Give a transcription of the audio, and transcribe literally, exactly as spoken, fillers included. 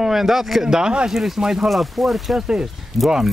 Moment dat, că, da? Pajele se mai dau la porci, asta este. Doamne.